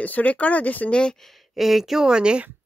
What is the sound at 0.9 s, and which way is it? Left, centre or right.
Speech, centre.